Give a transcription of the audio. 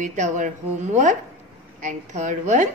With our homework. And third one.